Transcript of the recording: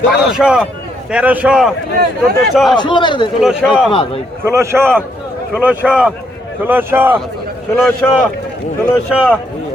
1200, 1300, 1400, 1600, 1600, 1600, 1600, 1600, 1600।